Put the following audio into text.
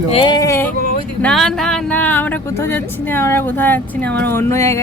না না না, আমরা কোথাও যাচ্ছি না, আমরা কোথাও যাচ্ছি না, আমরা অন্য জায়গায়।